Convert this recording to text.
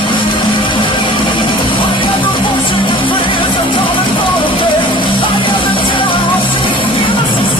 I am the voice of your fears, I'm coming for me. I am the terror of.